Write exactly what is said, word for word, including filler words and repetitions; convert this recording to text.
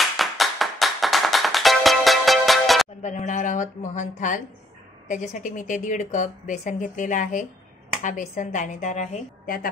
आपण बनवणार आहोत मोहनथाल. त्याच्यासाठी मी ते दीड कप बेसन घेतलेला आहे. हा बेसन दाणेदार आहे. त्यात.